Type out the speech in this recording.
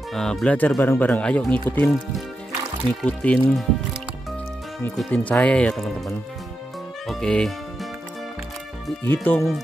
Belajar bareng-bareng. Ayo ngikutin saya ya teman-teman. Oke, hitung.